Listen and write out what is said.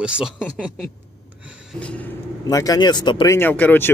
Наконец-то прийняв, короче,